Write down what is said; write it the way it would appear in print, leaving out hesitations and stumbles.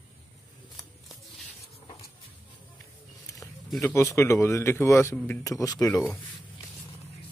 ভিডিঅ'টো পজ কৰি ল'ব, যদি লিখিব আছে ভিডিঅ'টো পজ কৰি ল'ব।